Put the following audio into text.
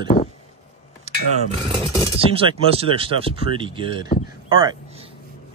Seems like most of their stuff's pretty good. All right.